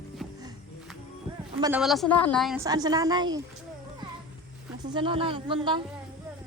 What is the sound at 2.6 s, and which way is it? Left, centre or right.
Speech, centre.